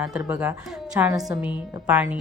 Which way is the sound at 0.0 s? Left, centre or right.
Centre.